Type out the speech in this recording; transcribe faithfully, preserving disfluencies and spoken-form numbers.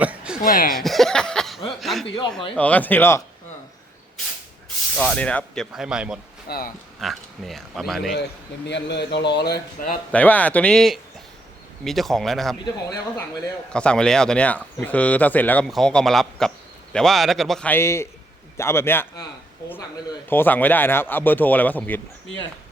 แหมเออกันสีออกหน่อย อ๋อกันสีลอก อ่า ก็นี่นะครับ เก็บให้ใหม่หมด อ่า อ่ะเนี่ยประมาณนี้ เลยเนียนๆเลยรอๆเลยนะครับ แต่ว่าตัวนี้มีเจ้าของแล้วนะครับ มีเจ้าของแล้วเขาสั่งไว้แล้ว เขาสั่งไปแล้วตัวเนี้ยคือถ้าเสร็จแล้วก็เขาก็มารับกับ แต่ว่าถ้าเกิดว่าใครจะเอาแบบเนี้ย อ่าโทรสั่งได้เลย โทรสั่งไว้ได้นะครับเอาเบอร์โทรอะไรวะสมคิด นี่ไง